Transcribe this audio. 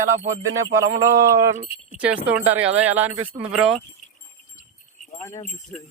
ఎలా పొద్దున్నే పొలంలో చేస్తూ ఉంటారు కదా, ఎలా అనిపిస్తుంది బ్రో? బాగానే అనిపిస్తుంది.